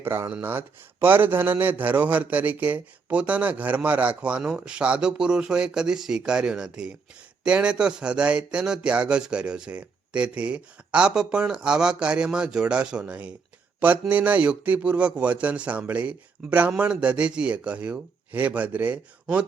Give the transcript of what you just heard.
પ્રાણનાથ, પરધનને ધરોહર તરીકે પોતાના ઘરમાં રાખવાનું સાધુ પુરુષોએ કદી સ્વીકાર્યું નથી. તેણે તો સદાય તેનો ત્યાગ જ કર્યો છે. તેથી આપ પણ આવા કાર્યમાં જોડાશો નહીં. પત્નીના યુક્તિપૂર્વક વચન સાંભળી બ્રાહ્મણ દધીચીએ કહ્યું, હે ભદ્રે, હું